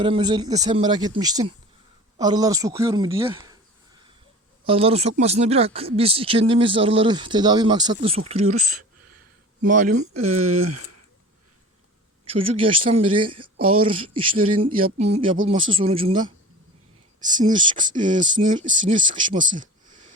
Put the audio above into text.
Özellikle sen merak etmiştin. Arılar sokuyor mu diye. Arıların sokmasını bırak. Biz kendimiz arıları tedavi maksatlı sokturuyoruz. Malum çocuk yaştan beri ağır işlerin yapılması sonucunda sinir sıkışması.